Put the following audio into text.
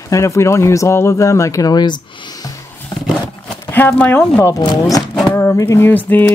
And if we don't use all of them, I can always have my own bubbles, or we can use the